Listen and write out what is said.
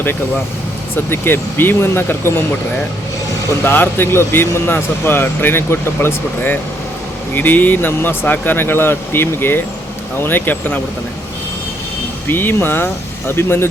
ಬೇಕಲ್ವಾ? ಸದ್ಯಕ್ಕೆ ಭೀಮನ್ನ ಕರ್ಕೊಂಬಂದ್ಬಿಟ್ರೆ, ಒಂದು 6 ತಿಂಗಳು ಭೀಮನ್ನ ಸ್ವಲ್ಪ ಟ್ರೈನಿಂಗ್ ಕೊಟ್ಟು ಪಳಗಿಸ್ಬಿಟ್ರೆ, ಇಡೀ ನಮ್ಮ ಸಾಕಾನೆಗಳ ಟೀಮ್ಗೆ ಅವನೇ ಕ್ಯಾಪ್ಟನ್ ಆಗ್ಬಿಡ್ತಾನೆ. ಭೀಮ ಅಭಿಮನ್ಯು.